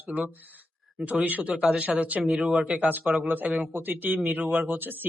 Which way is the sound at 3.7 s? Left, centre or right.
Right.